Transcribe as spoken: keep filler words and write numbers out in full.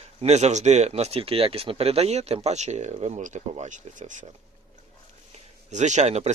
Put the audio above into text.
Не завжди настільки якісно передає, тим паче ви можете побачити це все. Звичайно, при